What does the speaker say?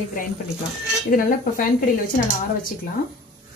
Grind பண்ணிக்கலாம். இது நல்லா இப்போ ஃபேன் கடியில் வச்சு நல்லா ஆற வச்சுக்கலாம்.